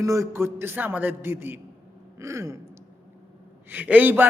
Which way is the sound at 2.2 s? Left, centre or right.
Right.